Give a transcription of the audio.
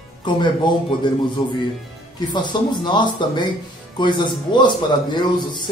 Como é bom podermos ouvir. Que façamos nós também coisas boas para Deus, o